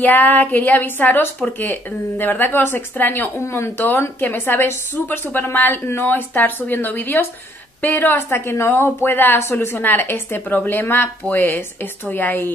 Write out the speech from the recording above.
Ya quería avisaros porque de verdad que os extraño un montón, que me sabe súper súper mal no estar subiendo vídeos, pero hasta que no pueda solucionar este problema, pues estoy ahí.